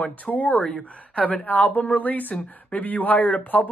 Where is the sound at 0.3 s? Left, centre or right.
Left.